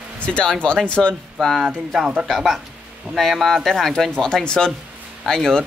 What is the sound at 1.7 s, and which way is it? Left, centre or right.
Speech, centre.